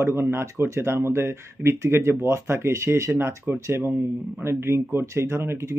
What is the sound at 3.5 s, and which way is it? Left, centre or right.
Speech, right.